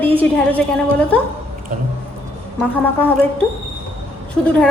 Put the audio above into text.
দিয়েছি ঢ্যাঁড়সে কেন বলো তো? কেন? মাখা মাখা হবে একটু, শুধু।